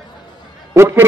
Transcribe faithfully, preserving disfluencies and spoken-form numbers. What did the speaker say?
Utkur.